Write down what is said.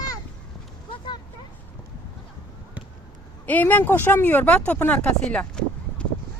Eymen koşamıyor bak topun arkasıyla.